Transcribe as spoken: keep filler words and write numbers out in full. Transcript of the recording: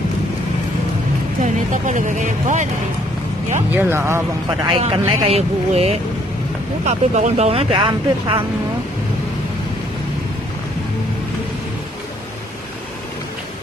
Jane itu pada kayak Bali. Ya? Iyalah, wong pada ikonnya kayak gue. Ya, tapi bangun-bangunnya udah hampir sama.